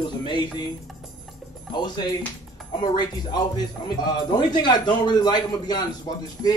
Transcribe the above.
It was amazing. I would say I'm gonna rate these outfits. The only thing I don't really like, I'm gonna be honest about this fit.